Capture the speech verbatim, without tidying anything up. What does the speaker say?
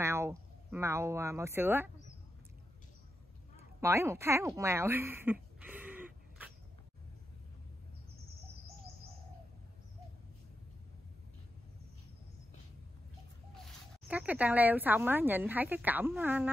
Màu màu màu sữa, mỗi một tháng một màu. Cắt cái trang leo xong á, nhìn thấy cái cổng nó.